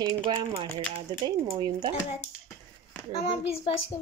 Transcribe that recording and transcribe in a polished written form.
Penguen var herhalde, değil mi oyunda? Evet. Ama biz başka.